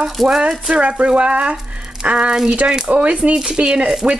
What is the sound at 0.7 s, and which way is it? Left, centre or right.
Speech, right.